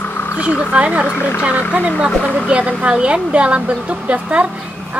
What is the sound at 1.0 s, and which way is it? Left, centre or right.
Speech, left.